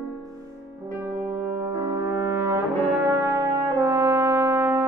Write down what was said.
(no speech)